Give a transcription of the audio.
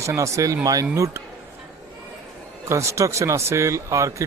असेल, minute construction असेल,.